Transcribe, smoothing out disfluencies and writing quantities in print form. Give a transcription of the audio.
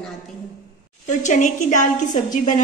बनाती हूँ। तो चने की दाल की सब्जी बना।